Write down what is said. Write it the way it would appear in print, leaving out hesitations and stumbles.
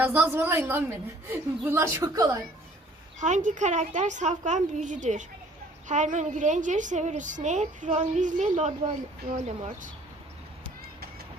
Biraz daha zorlayın lan beni. Bunlar çok kolay. Hangi karakter safkan büyücüdür? Hermione Granger, Severus Snape, Ron Weasley, Lord Voldemort.